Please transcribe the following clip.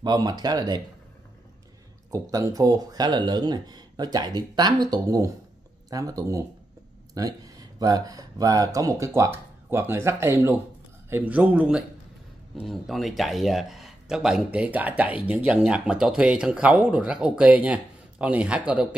Bao mạch khá là đẹp, cục tăng phô khá là lớn này, nó chạy đi 8 cái tụ nguồn, 8 cái tụ nguồn đấy. Và có một cái quạt, quạt này rất êm luôn, êm ru luôn đấy. Con này chạy các bạn kể cả chạy những dàn nhạc mà cho thuê sân khấu rồi rất ok nha. Con này hát karaoke.